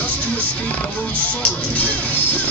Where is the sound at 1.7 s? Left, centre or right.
Left.